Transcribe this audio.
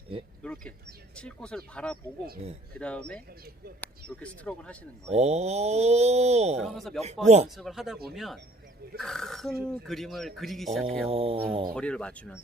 예. 이렇게 칠 곳을 바라보고 그 다음에 이렇게 스트로크를 하시는 거예요. 오. 그러면서 몇 번 우와. 연습을 하다 보면 큰 그림을 그리기 시작해요. 거리를 맞추면서.